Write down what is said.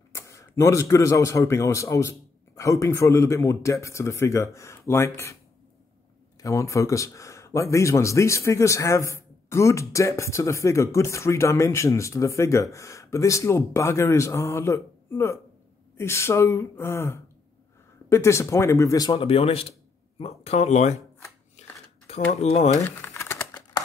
Not as good as I was hoping. I was hoping for a little bit more depth to the figure. Like, I won't focus. Like these ones. These figures have good depth to the figure, good three dimensions to the figure. But this little bugger is, oh, look, look. He's so, bit disappointing with this one, to be honest. Can't lie. Can't lie.